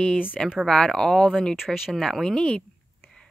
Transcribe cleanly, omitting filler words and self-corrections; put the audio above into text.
And provide all the nutrition that we need.